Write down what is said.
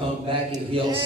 Come back and he'll.